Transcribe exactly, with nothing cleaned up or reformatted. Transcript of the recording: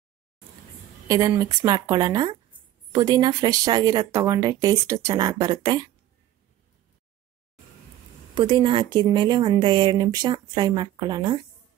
ಇದನ್ನು ಮಿಕ್ಸ್ ಮಾಡ್ಕೊಳ್ಳೋಣ. ಪುದೀನ ಫ್ರೆಶ್ ಆಗಿರೋದು ತೊಗೊಂಡ್ರೆ ಟೇಸ್ಟು ಚೆನ್ನಾಗಿ ಬರುತ್ತೆ. ಪುದೀನ ಹಾಕಿದ ಮೇಲೆ ಒಂದು ಎರಡು ನಿಮಿಷ ಫ್ರೈ ಮಾಡ್ಕೊಳ್ಳೋಣ.